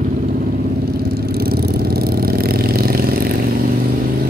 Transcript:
(no speech)